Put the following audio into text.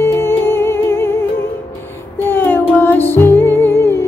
Dewa.